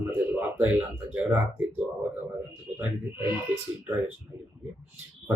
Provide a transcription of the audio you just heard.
ಮತ್ತು ಅದು ಆಗ್ತಾ ಇಲ್ಲ ಅಂತ ಜಗಳ ಆಗ್ತಿತ್ತು ಅವಾಗ ಅವಾಗ ಅಂತ ಗೊತ್ತಾಗಿದೆ. ಪ್ರೈಮಾ ಫೇಸಿ ಇಂಟ್ರಾಗೇಷನ್ ಆಗಿ ನಮಗೆ.